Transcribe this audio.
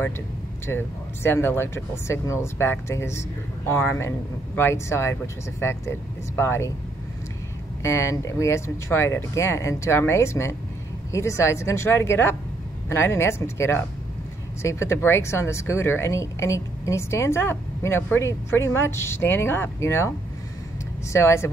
To send the electrical signals back to his arm and right side, which was affected, his body. And we asked him to try it again. And to our amazement, he decides he's going to try to get up. And I didn't ask him to get up. So he put the brakes on the scooter, and he stands up, you know, pretty much standing up, you know. So I said,